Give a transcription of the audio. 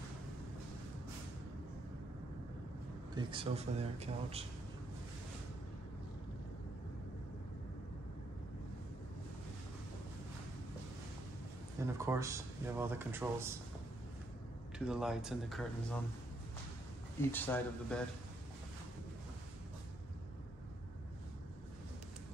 Big sofa there, couch. And of course, you have all the controls to the lights and the curtains on each side of the bed.